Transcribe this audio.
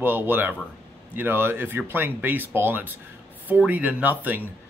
Well, whatever. You know, if you're playing baseball and it's 40-0.